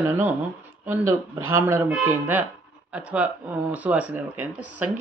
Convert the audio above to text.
ನಾನು ಒಂದು ಬ್ರಾಹ್ಮಣರ ಮುಖೇಯಿಂದ ಅಥವಾ ಸುವಾಸಿನಿಯರ ಮುಖೇಯಿಂದ.